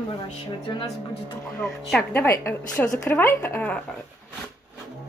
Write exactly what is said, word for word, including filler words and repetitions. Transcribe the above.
Выращивать. У нас будет укропчик. Так, давай, все, закрывай.